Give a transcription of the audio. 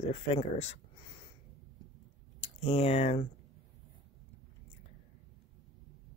Their fingers. And